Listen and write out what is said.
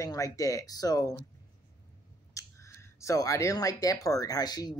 Like that. So I didn't like that part, how she